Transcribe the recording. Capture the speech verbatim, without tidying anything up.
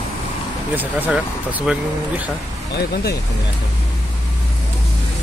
Mira, esa casa está súper vieja. Oye, ¿cuántos años tendrá esta?